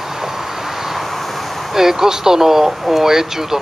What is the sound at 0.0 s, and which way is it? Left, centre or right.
Vehicle, centre.